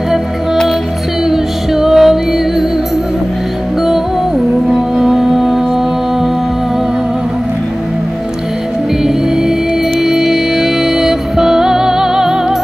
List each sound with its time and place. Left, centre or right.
1.3 s music: centre
4.6 s music: centre
9.9 s music: centre